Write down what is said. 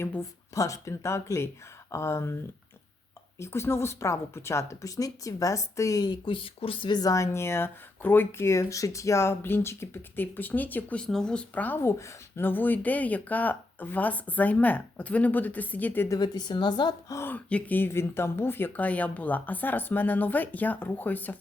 Був паж Пентаклей. Якусь нову справу почати. Почніть вести якийсь курс в'язання, кройки, шиття, блінчики пекти. Почніть якусь нову справу, нову ідею, яка вас займе. От ви не будете сидіти і дивитися назад, о, який він там був, яка я була. А зараз в мене нове, я рухаюся.